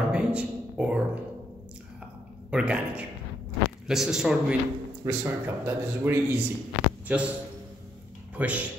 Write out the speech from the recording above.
Garbage or organic. Let's start with recycle. That is very easy. Just push.